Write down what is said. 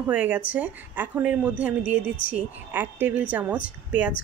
হয়ে গেছে। এখন এর মধ্যে আমি দিয়ে দিচ্ছি 1 টেবিল চামচ পেঁয়াজ।